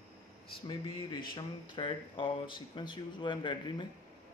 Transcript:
इसमें भी रेशम थ्रेड और सीक्वेंस यूज़ हुआ है एम्ब्रॉयडरी में।